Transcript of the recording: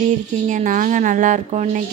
இருக்கீங்க? நாங்கள் நல்லாயிருக்கோம். இன்றைக்கி.